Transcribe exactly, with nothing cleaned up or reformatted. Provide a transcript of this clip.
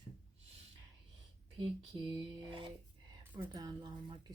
Peki buradan almak.